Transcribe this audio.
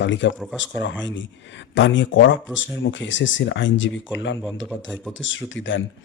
তালিকা প্রকাশ করা হয়নি, তা নিয়ে কড়া প্রশ্নের মুখে এসএসসির আইনজীবী কল্যাণ বন্দ্যোপাধ্যায় প্রতিশ্রুতি দেন।